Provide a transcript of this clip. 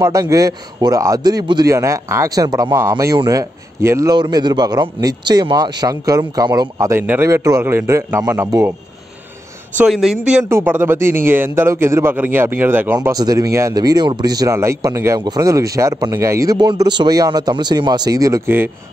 மடங்கு ஒரு அதிரி புதிரியான ஆக்ஷன் படமாக அமையும்னு எல்லோருமே எதிர்பார்க்குறோம். நிச்சயமாக சங்கரும் கமலும் அதை நிறைவேற்றுவார்கள் என்று நம்ம நம்புவோம். ஸோ இந்த இந்தியன் 2 படத்தை பற்றி நீங்கள் எந்த அளவுக்கு எதிர்பார்க்குறீங்க அப்படிங்கிறத கமெண்ட் பாக்ஸில் தெரிவிங்க. இந்த வீடியோ உங்களுக்கு பிடிச்சிச்சுன்னா லைக் பண்ணுங்கள், உங்கள் ஃப்ரெண்ட்ஸுகளுக்கு ஷேர் பண்ணுங்கள். இது போன்று சுவையான தமிழ் சினிமா செய்திகளுக்கு